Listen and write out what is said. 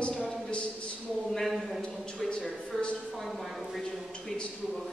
Starting this small manhunt on Twitter, first to find my original tweets to.